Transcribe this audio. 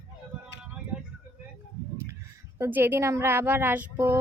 তো যেদিন আমরা আবার আসবো।